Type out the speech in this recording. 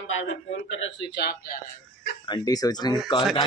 बार बार phone कर रहा, switch off जा रहा है। आंटी सोच रही हैं कॉल।